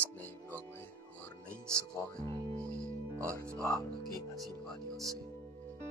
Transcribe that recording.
नए ब्लॉग में और नई सुबह में और पहाड़ों की हसीन वादियों से।